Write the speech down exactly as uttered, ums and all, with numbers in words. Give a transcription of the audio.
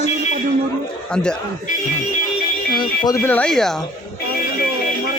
అంతే. పోతు పిల్లలా అయ్యా?